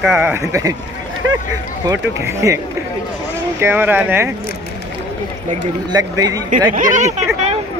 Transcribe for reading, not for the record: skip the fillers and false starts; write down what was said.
का photo camera है लग गई।